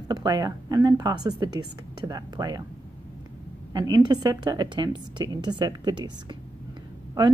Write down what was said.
The player and then passes the disc to that player. An interceptor attempts to intercept the disc.